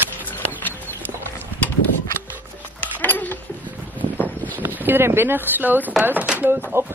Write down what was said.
Iedereen binnengesloten, buitengesloten,